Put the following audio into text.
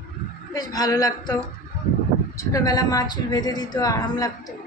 বেশ ভালো লাগতো। ছোটোবেলা মা চুল বেঁধে দিত, আরাম লাগতো।